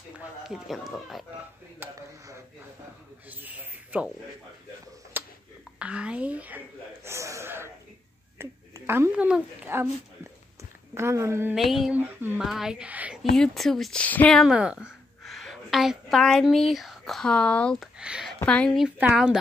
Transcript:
He's gonna go right. So I'm gonna name my YouTube channel. I finally found.